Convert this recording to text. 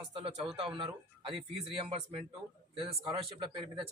సంస్థల్లో చదువుతూ ఉన్నారు. అది ఫీజు రియంబర్స్మెంట్ లేదా స్కాలర్షిప్ల పేరు మీద.